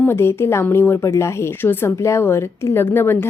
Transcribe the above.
मध्ये ते लांबणीवर पडलं आहे. शो संपल्यावर ती लग्नबंधनात.